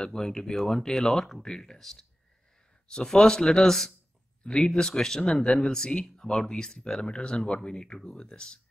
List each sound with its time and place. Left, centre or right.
0.0 s speech: centre
4.4 s speech: centre